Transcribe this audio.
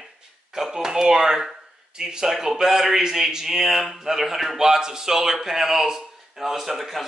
Couple more deep cycle batteries, AGM, another 100 watts of solar panels, and all the stuff that comes.